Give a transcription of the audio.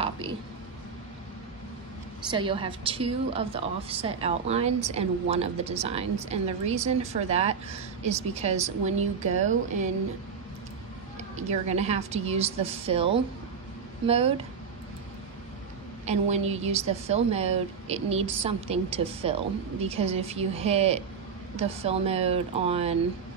Copy. So you'll have two of the offset outlines and one of the designs. And the reason for that is because when you go in, you're gonna have to use the fill mode. And when you use the fill mode, it needs something to fill, because if you hit the fill mode on